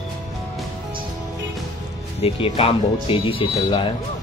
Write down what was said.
देखिए काम बहुत तेज़ी से चल रहा है।